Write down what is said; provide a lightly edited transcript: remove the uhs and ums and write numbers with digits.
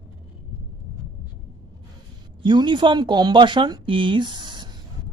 Uniform combustion is.